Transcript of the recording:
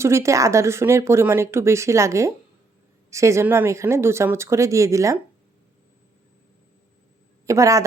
খিচুড়িতে আদা রসুনের পরিমাণ একটু বেশি লাগে, সেজন্য আমি এখানে 2 চামচ করে দিয়ে দিলাম। এবার আদা